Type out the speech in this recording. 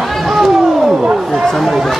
Ooh, somebody got.